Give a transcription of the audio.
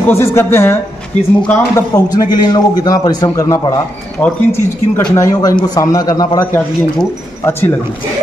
कोशिश करते हैं कि इस मुकाम तक पहुंचने के लिए इन लोगों को कितना परिश्रम करना पड़ा और किन कठिनाइयों का इनको सामना करना पड़ा, क्या चीज़ें इनको अच्छी लगी।